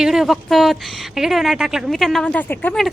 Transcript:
Video बघतो, video नाही टाकला का मी त्यांना म्हणत असते कमेंट.